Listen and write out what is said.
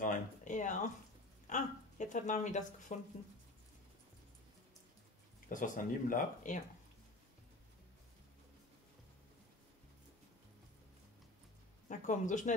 Rein. Ja. Ah, jetzt hat Nami das gefunden. Das, was daneben lag? Ja. Na komm, so schnell.